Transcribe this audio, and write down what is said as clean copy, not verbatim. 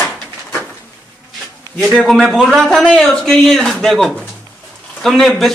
ये देखो, मैं बोल रहा था ना, ये उसके, ये देखो, तुमने।